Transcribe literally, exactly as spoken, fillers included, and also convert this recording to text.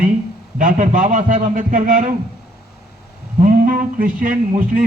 Doctor Babasaheb Ambedkar గారు Hindu, Christian, ముస్లిం.